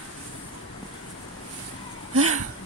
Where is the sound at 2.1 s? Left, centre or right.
Right.